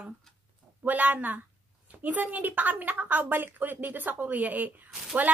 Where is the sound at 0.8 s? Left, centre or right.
Right.